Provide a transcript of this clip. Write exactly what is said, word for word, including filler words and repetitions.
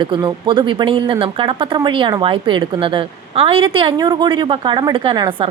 എടുക്കുന്നു. പൊതുവിപണിയിൽ നിന്നും കടപ്പത്രം വഴിയാണ് വായ്പ എടുക്കുന്നത്. ആയിരത്തി അഞ്ഞൂറ് കോടി രൂപ കടമെടുക്കാനാണ്.